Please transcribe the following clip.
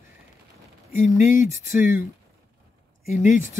He needs to